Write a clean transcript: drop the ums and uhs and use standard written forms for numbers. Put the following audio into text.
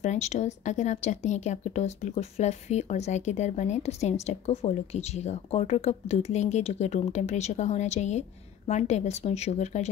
French toast. अगर आप चाहते हैं कि आपके टोस्ट बिल्कुल फ्लफ़ी और जायकेदार बने तो सेम स्टेप को फॉलो कीजिएगा। 1/4 कप दूध लेंगे जो कि रूम टेम्परेचर का होना चाहिए। 1 टेबलस्पून शुगर का।